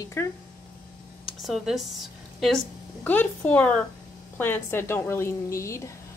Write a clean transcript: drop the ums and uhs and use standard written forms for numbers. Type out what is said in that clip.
So this is good for plants that don't really need